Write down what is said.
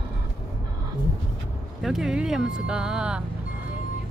여기 윌리엄스가.